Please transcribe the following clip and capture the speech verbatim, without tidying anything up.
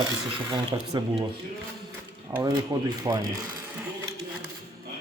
Щоб воно так все було. Але виходить файно.